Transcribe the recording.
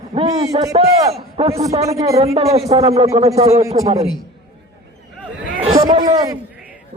మీ జత ప్రస్తుతానికి రెండవ స్థానంలో కొనసాగవచ్చు. మరి సమయం.